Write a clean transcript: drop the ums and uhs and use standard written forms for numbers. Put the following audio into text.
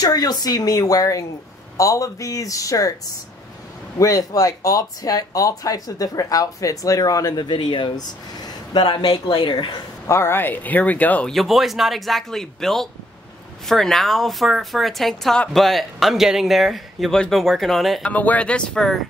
Sure you'll see me wearing all of these shirts with like all types of different outfits later on in the videos that I make later. All right, here we go. Your boy's not exactly built for now for a tank top, but I'm getting there. Your boy's been working on it. I'm gonna wear this for